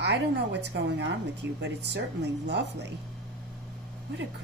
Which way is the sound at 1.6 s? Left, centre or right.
Right.